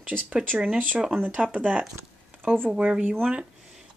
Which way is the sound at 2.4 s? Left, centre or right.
Right.